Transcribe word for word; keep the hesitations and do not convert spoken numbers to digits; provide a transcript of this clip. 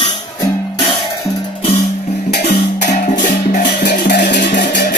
(no speech)